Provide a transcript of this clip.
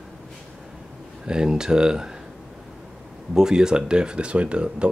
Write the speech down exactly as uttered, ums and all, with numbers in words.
And uh, both ears are deaf. That's why the doctor.